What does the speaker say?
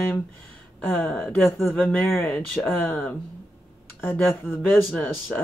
Death of a marriage, a death of the business.